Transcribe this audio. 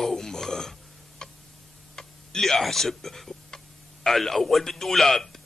لأحسب. الأول بالدولاب.